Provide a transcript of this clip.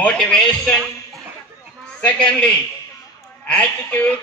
Motivation. Secondly, attitude.